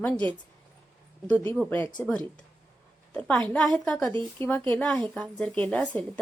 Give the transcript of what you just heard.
म्हणजेच दुधी भोपळ्याचे भरीत. तर पाहिलं आहेत का कधी किंवा केलं आहे का? जर केलं असेल तर.